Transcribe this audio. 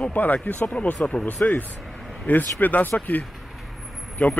Vou parar aqui só para mostrar para vocês este pedaço aqui, que é um